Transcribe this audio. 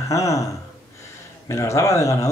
Me las daba de ganador.